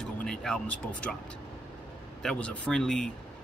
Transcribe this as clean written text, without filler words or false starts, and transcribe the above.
ago when their albums both dropped. That was a friendly.